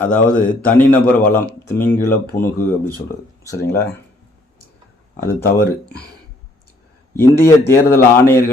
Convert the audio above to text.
அதாவது தனிநபர் வளம், திமிங்கில புனுகு அப்படின்னு சொல்கிறது. சரிங்களா? அது தவறு. இந்திய தேர்தல் ஆணையர்கள்.